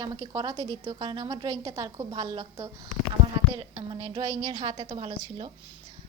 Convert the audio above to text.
আমাকে করাতে দিত, কারণ আমার ড্রয়িংটা তার খুব ভালো লাগতো। আমার হাতের মানে ড্রয়িংয়ের হাত এত ভালো ছিল।